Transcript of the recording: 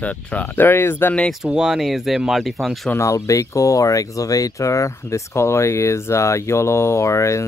truck. There is the next one is a multifunctional backhoe or excavator. This color is yellow, orange.